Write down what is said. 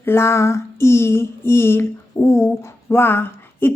ला, ई, ईल, उ, वा.